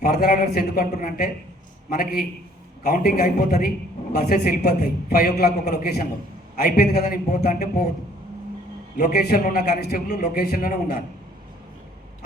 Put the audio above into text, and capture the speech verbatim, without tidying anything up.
Further orders ఎందుకు అంటున్నంటే మనకి counting అయిపోతుంది, బస్సెస్ వెళ్ళిపోతాయి. ఫైవ్ ఓ క్లాక్ ఒక లొకేషన్లో అయిపోయింది కదా, నేను పోతా అంటే పోవద్దు. లొకేషన్లో ఉన్న కానిస్టేబుల్ లొకేషన్లోనే ఉండాలి.